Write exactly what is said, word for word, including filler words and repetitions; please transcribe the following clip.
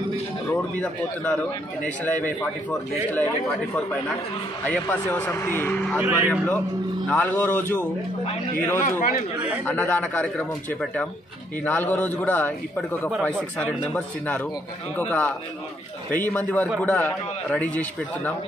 Road మీద పోతున్నారు. National highway forty four national highway forty four పైన అయ్యప్ప సేవా సమితి ఆధ్వర్యంలో నాలుగో రోజు ఈరోజు అన్నదాన కార్యక్రమం చేపట్టాం. ఈ నాలుగో రోజు కూడా ఇప్పటికొక five six hundred members తిన్నారు. ఇంకొక వెయ్యి మంది వరకు కూడా రెడీ చేసి పెడుతున్నాం.